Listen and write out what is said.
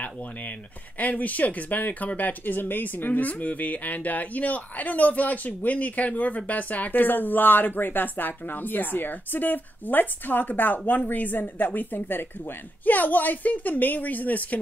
That one in. And we should, because Benedict Cumberbatch is amazing in this movie. And, you know, I don't know if he'll actually win the Academy Award for Best Actor. There's a lot of great Best Actor noms this year. So, Dave, let's talk about one reason that we think that it could win. Yeah, well, I think the main reason this can